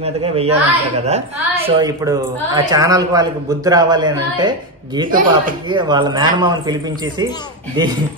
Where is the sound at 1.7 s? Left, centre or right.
Centre.